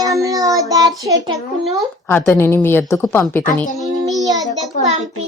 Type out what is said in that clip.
ఓదార్చుటకును అతనిని మీ యొద్దకు పంపితిని. మీ యొద్దకు పంపి.